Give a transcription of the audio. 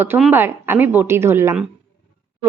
প্রথমবার আমি বটি ধরলাম।